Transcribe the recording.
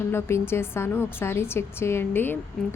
Pin చేస్తాను, ఒకసారి check చేయండి. ఇంకా.